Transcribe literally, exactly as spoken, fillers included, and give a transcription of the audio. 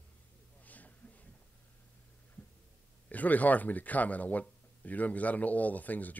It's really hard for me to comment on what you're doing because I don't know all the things that